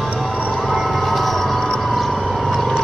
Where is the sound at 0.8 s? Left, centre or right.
Centre.